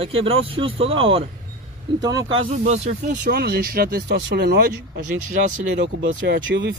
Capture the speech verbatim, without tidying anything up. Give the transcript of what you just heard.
Vai quebrar os fios toda hora. Então, no caso, o booster funciona. A gente já testou a solenoide, a gente já acelerou com o booster ativo e